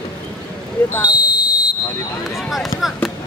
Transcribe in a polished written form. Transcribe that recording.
Hari Pandey.